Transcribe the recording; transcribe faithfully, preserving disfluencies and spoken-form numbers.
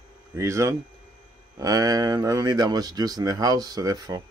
Reason, and I don't need that much juice in the house, so therefore.